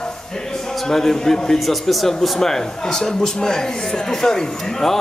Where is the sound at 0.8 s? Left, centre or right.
Centre.